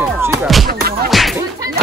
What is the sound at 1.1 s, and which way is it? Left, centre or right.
Whip, centre.